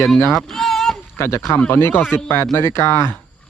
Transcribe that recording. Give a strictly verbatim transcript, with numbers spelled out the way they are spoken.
ย็นนะครับ ใกล้จะค่ำตอนนี้ก็ สิบแปดนาฬิกา